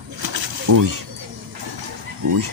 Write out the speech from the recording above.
Uy. Uy.